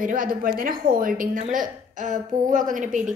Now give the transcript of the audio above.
വരും. അതുപോലെ തന്നെ ഹോൾഡിങ്, നമ്മൾ പൂവൊക്കെ ഇങ്ങനെ.